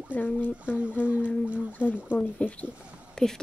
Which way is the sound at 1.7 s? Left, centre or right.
Left.